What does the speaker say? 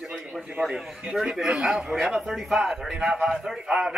40, 40, 30 bid, now 40, how about 35, 39, 5, 35.